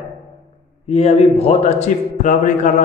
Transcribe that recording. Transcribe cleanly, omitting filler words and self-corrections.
ये अभी बहुत अच्छी फ्लावरिंग कर रहा।